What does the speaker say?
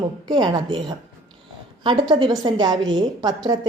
ഒക്കെയാണ് അദ്ദേഹം. അടുത്ത ദിവസം രാവിലെ പത്രത്തിൽ.